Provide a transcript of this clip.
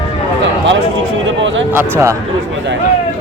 ভালো সুযোগ সুবিধা পাওয়া যায়। আচ্ছা। কোনো সময় যায় না।